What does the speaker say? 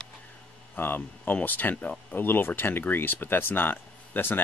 Almost 10, a little over 10 degrees, but that's not